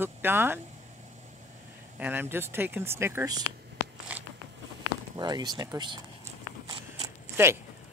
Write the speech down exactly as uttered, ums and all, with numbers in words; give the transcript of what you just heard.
Hooked on, and I'm just taking Snickers. Where are you, Snickers? Stay.